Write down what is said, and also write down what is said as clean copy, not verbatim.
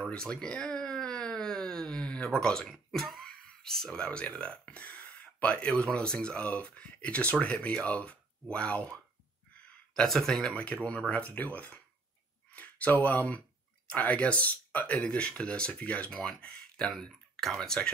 We're just like, yeah, we're closing. So that was the end of that. But it was one of those things of, it just sort of hit me of, wow, that's a thing that my kid will never have to deal with. So I guess in addition to this, if you guys want, down in the comment section,